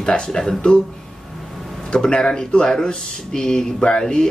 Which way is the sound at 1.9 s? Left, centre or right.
Left.